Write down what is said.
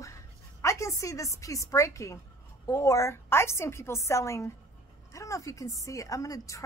I can see this piece breaking, or I've seen people selling, I don't know if you can see it. I'm going to try.